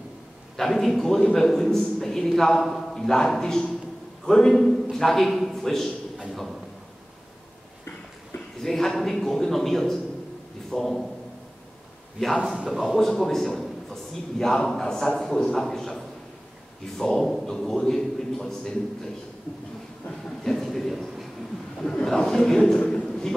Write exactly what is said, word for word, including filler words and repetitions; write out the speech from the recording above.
Damit die Gurke bei uns, bei Edeka, im Ladentisch grün, knackig, frisch ankommt. Deswegen hat man die Gurke normiert, die Form. Wir haben es in der Barroso-Kommission vor sieben Jahren ersatzlos abgeschafft. Die Form der Gurke blieb trotzdem gleich. Die hat sich bewährt. Und auch hier gilt, lieber